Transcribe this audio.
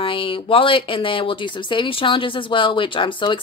wallet, and then we'll do some savings challenges as well, which I'm so excited.